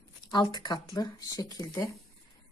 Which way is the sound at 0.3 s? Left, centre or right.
Centre.